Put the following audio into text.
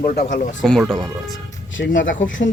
কম্বলটা ভালো আছে। কম্বলটা ভালো আছে। শিং মাথা খুব সুন্দর।